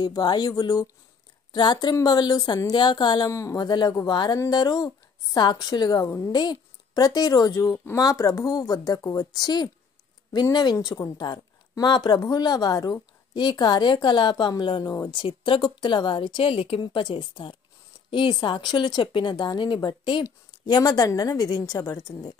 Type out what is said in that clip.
వాయువులు, రాత్రింబవళ్ళు, సంధ్యాకాలం మొదలగు వారందరూ సాక్షులుగా ఉండి ప్రతిరోజు మా ప్రభువు వద్దకు వచ్చి విన్నవించుకుంటారు. మా ప్రభువుల వారు ఈ కార్యకలాపములను చిత్రగుప్తుల వారిచే లిఖింపచేస్తారు. ఈ సాక్షులు చెప్పిన దానిని బట్టి యమదండన విధించబడుతుంది.